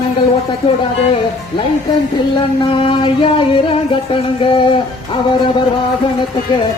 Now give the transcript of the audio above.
ஓட்டக்கூடாது. Licence இல்லைன்னா 5000 கட்டணுங்க. அவரவர் வாகனத்துக்கு.